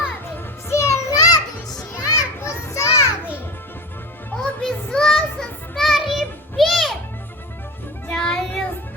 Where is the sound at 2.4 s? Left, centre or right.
Left.